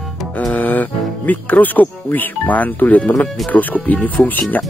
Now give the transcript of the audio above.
Mikroskop. Wih, mantul ya teman-teman. Mikroskop ini fungsinya